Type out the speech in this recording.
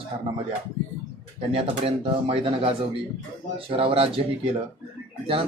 राजकारणामध्ये आहे. त्यांनी आतापर्यंत मैदानं गाजवली, शहरावर राज्यही केलं आणि त्यानंतर.